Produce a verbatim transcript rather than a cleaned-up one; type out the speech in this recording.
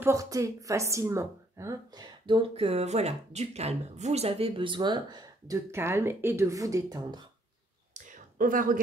Emporter facilement. Hein. Donc euh, voilà, du calme. Vous avez besoin de calme et de vous détendre. On va regarder.